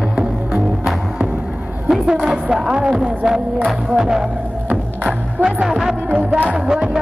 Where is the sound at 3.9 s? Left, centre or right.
Centre.